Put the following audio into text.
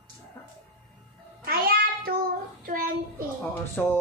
Kaya 220. Oo, so.